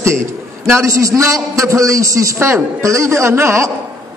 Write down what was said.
Now, this is not the police's fault. Believe it or not.